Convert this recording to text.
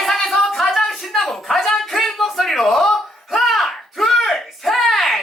세상에서 가장 신나고 가장 큰 목소리로 하나, 둘, 셋!